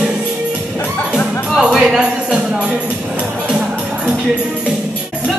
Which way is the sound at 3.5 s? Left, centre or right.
Centre.